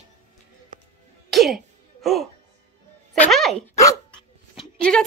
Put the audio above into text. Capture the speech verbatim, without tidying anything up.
Get it. Say hi. You're not.